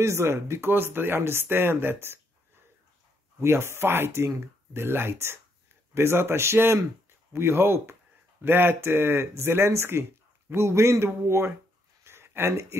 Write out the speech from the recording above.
Israel, because they understand that we are fighting the light. Bezrat Hashem, we hope that Zelenskiy will win the war and